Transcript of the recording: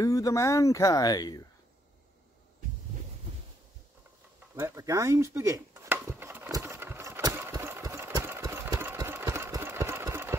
The man cave. Let the games begin.